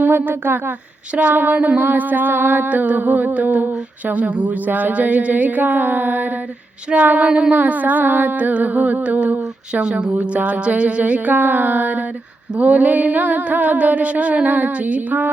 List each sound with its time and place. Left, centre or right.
0.0 s speech: right
1.1 s music: right
1.4 s humming: right
2.6 s humming: right
6.9 s music: right
7.5 s humming: right
12.5 s music: right